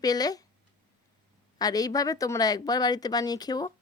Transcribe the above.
পেলে। আর এইভাবে তোমরা একবার বাড়িতে বানিয়ে খেও।